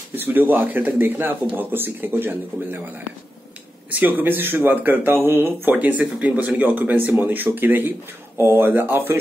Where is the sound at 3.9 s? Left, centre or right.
Right.